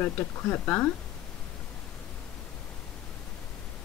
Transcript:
တစ်ခွက်ပါ။